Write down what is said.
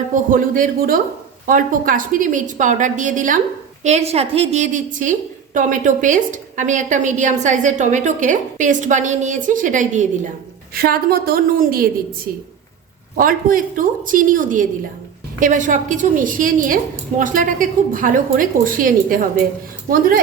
অল্প হলুদের গুঁড়ো, অল্প কাশ্মীরি মির্চ পাউডার দিয়ে দিলাম। এর সাথেই দিয়ে দিচ্ছি টমেটো পেস্ট। আমি একটা মিডিয়াম সাইজের টমেটোকে পেস্ট বানিয়ে নিয়েছি, সেটাই দিয়ে দিলাম। স্বাদ মতো নুন দিয়ে দিচ্ছি, অল্প একটু চিনিও দিয়ে দিলাম। এবার সব কিছু মিশিয়ে নিয়ে মশলাটাকে খুব ভালো করে কষিয়ে নিতে হবে বন্ধুরা।